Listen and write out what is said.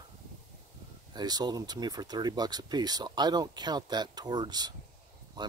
And he sold them to me for 30 bucks a piece. So I don't count that towards my